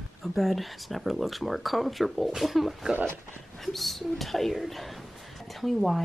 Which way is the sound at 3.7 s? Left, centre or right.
Centre.